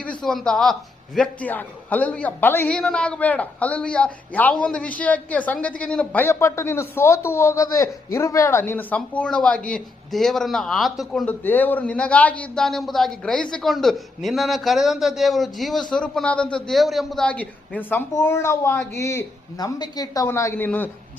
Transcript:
ಜೀವಿಸುವಂತಹ ವ್ಯಕ್ತಿಯಾಗು. Hallelujah. ಬಲಹೀನನಾಗಬೇಡ. Hallelujah. ಯಾವ ಒಂದು ವಿಷಯಕ್ಕೆ, ಸಂಗತಿಗೆ ನೀನು ಭಯಪಟ್ಟು ನೀನು ಸೋತು ಹೋಗದೆ ಇರಬೇಡ. ನೀನು ಸಂಪೂರ್ಣವಾಗಿ ದೇವರನ್ನು ಆತುಕೊಂಡು, ದೇವರು ನಿನಗಾಗಿ ಇದ್ದಾನೆಂಬುದಾಗಿ ಗ್ರಹಿಸಿಕೊಂಡು, ನಿನ್ನನ್ನು ಕರೆದಂಥ ದೇವರು ಜೀವ ಸ್ವರೂಪನಾದಂಥ ದೇವರು ಎಂಬುದಾಗಿ ನೀನು ಸಂಪೂರ್ಣವಾಗಿ ನಂಬಿಕೆ ಇಟ್ಟವನಾಗಿ ನೀನು.